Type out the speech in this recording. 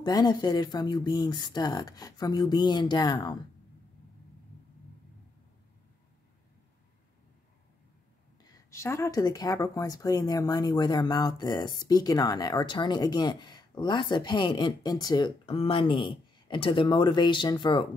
Benefited from you being stuck, from you being down. Shout out to the Capricorns putting their money where their mouth is, speaking on it, or turning, again, lots of pain into money, into the motivation for